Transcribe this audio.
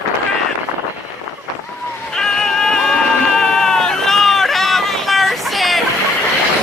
Oh, Lord have mercy!